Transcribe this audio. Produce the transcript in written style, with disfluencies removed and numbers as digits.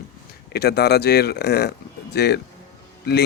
এটা দারাজের যে লিঙ্ক।